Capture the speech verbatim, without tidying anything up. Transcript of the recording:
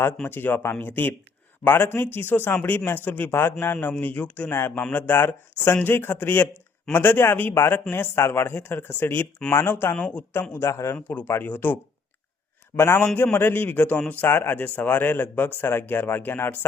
મચી જવા પામી હતી. બાળકની ચીસો સાંભળી મહેસૂલ વિભાગના નવનિયુક્ત નાયબ મામલતદાર સંજય ખત્રીએ મદદે આવી બાળકને સારવાર હેઠળ ખસેડી માનવતાનું ઉત્તમ ઉદાહરણ પૂરું પાડ્યું હતું. બનાવ અંગે મળેલી વિગતો અનુસાર, આજે સવારે લગભગ સાડા અગિયાર વાગ્યાના અરસા.